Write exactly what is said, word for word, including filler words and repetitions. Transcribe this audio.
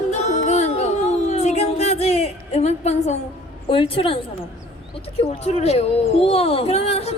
궁금한 거. 지금까지 음악 방송 올출한 사람. 어떻게 올출을 해요? 우와. 그러면 한